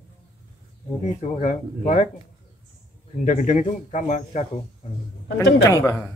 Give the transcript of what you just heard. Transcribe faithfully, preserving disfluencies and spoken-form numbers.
Begitu, saya soalnya gendeng-gendeng itu sama jatuh. Kenceng, Mbah.